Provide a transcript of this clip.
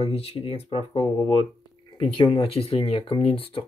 Логический деген справка алуға болады. Пенсионное отчисление кімнен түсті?